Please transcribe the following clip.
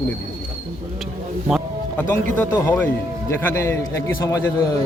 তুলে দিয়েছি। আতঙ্কিত তো হবেই, যেখানে একই সমাজের।